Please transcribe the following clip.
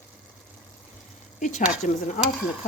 İç harcımızın altını